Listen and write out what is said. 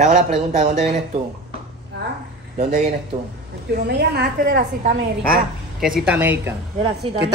Te hago la pregunta, ¿de dónde vienes tú? ¿Ah? ¿De dónde vienes tú? Tú no me llamaste de la cita médica. ¿Ah? ¿Qué cita médica? De la cita médica.